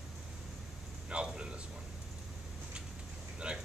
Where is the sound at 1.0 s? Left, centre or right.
Centre.